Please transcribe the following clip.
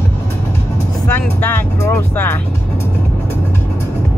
Santa Rosa.